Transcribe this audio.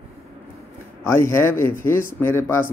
I have a face, मेरे पास।